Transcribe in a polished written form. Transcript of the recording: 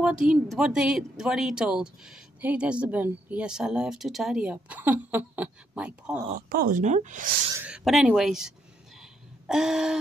What he told. Hey, that's the bin. Yes, I love to tidy up. My paws, no? But anyways.